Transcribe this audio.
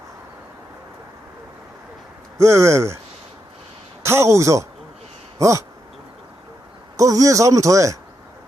왜? 타, 거기서. 어? 그 위에서 하면 더 해.